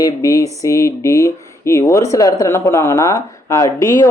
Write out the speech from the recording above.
B, C, D, E. ஒரு சில இடத்துல என்ன பண்ணுவாங்கன்னா டியோ.